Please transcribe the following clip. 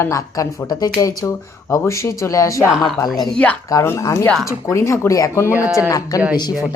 নাক কান ফোটাতে চাইছো অবশ্যই চলে আসো আমার পার্লারে, কারণ আমি কিছু করি না করি এখন মনে হচ্ছে নাক কান বেশি ফোটা।